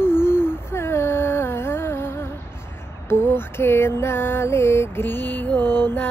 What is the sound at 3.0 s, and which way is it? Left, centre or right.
Mantra, left.